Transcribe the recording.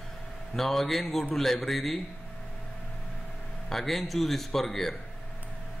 Now again go to library, again choose spur gear.